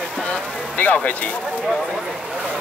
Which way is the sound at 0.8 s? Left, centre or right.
Left.